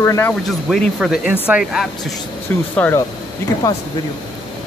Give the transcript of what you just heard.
Right now we're just waiting for the Insight app to start up. You can pause the video.